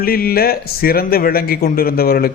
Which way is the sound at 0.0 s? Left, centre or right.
Left.